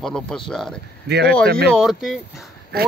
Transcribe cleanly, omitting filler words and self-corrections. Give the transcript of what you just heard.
Farlo passare o agli orti o